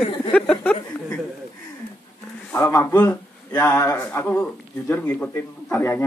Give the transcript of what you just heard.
Kalau Makbul ya aku jujur ngikutin karyanya.